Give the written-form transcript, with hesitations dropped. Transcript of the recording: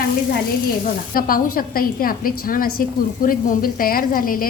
चांगली झालेली आहे बघा. तर पाहू शकता इथे आपले छान असे कुरकुरीत बोंबील तयार झालेले.